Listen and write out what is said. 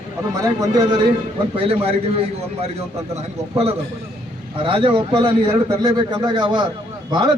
ಅದು ಮನ್ಯಾಗ ಒಂದೇ ಅದ ರೀ, ಒಂದ್ ಪೈಲೆ ಮಾರಿದೀವಿ, ಈಗ ಒಂದ್ ಮಾರಿದೀವಿ ಅಂತ. ಹಂಗೆ ಒಪ್ಪಲ್ಲ ಅದು. ಆ ರಾಜ ಒಪ್ಪಲ್ಲ, ನೀ ಎರಡು ತರಲೇಬೇಕಂದಾಗ ಅವ ಬಹಳ.